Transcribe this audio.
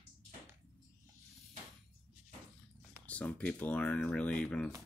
Some people aren't really even